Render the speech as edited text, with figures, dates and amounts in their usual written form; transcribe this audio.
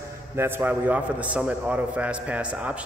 And that's why we offer the Summit Auto FastPass option.